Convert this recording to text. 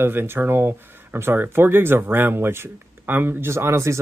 Of internal, I'm sorry, 4 gigs of RAM, which I'm just honestly